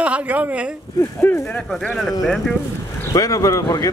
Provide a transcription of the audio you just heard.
Salió, me. Tiene escondido en el expendio. Bueno, pero ¿por qué?